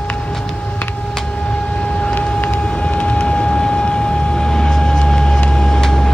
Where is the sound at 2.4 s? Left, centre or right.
Left.